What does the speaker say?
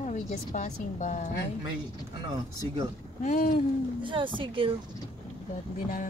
We just passing by. May, ano, seagull. Sa sigil. But di na.